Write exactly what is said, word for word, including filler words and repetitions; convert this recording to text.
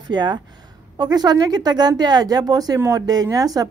Ya. Oke, selanjutnya kita ganti aja posisi modenya.